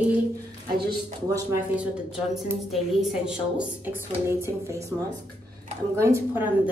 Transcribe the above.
I just washed my face with the Johnson's Daily Essentials Exfoliating Face Mask. I'm going to put on